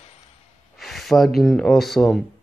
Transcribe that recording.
Fucking awesome.